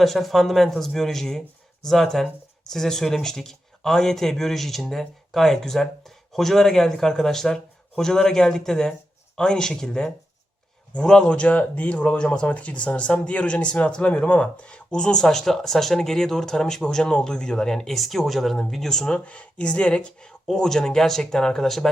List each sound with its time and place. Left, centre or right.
0.0 s a man's voice: centre; by 11.3 s left
11.3 s speech: left; by 17.9 s centre
17.9 s speech: centre
19.2 s speech: left; by 21.8 s centre